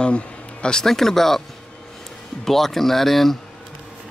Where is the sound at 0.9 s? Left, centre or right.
Centre.